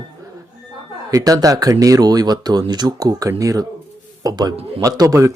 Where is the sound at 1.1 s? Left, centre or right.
Right.